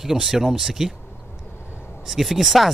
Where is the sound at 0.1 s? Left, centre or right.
Centre.